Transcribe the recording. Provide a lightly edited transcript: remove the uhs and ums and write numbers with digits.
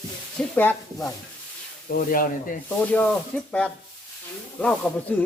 18ว่า ตัวเดียวนี่ติ ตัวเดียว18เราก็ไปซื้อ